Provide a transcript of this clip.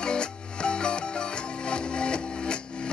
(no speech)